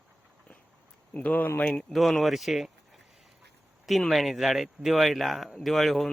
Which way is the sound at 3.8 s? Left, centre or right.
Centre.